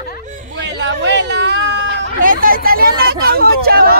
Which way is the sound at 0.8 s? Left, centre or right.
Right.